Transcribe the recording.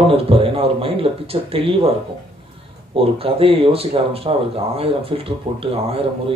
இருப்பார். ஏன்னா அவர் மைண்டில் பிக்சர் தெளிவாக இருக்கும். ஒரு கதையை யோசிக்க ஆரம்பிச்சிட்டா அவருக்கு 1000 ஃபில்ட்ரு போட்டு 1000 முறை.